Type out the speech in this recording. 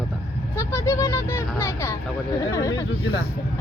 चपाती बनवता येत नाही का? चपाती. मी चुकीला.